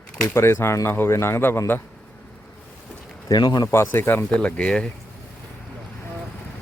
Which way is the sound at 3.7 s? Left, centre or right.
Left.